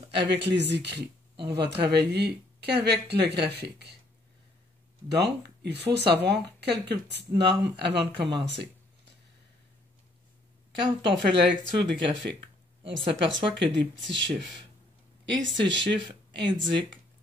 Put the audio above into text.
Avec les écrits. On va travailler qu'avec le graphique. Donc, il faut savoir quelques petites normes avant de commencer. Quand on fait la lecture des graphiques, on s'aperçoit qu'il y a des petits chiffres. Et ces chiffres indiquent